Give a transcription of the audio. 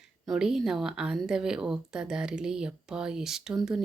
ನೋಡಿ, ನಾವು on the way ಹೋಗ್ತಾ ದಾರಿಲಿ ಯಪ್ಪ ಎಷ್ಟೊಂದು.